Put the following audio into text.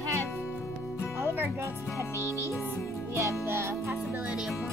All of our goats have had babies. We have the possibility of one.